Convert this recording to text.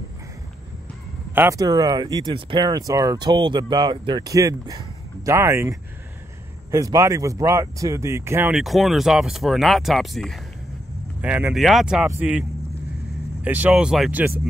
After Ethan's parents are told about their kid dying, his body was brought to the county coroner's office for an autopsy. And in the autopsy, it shows like just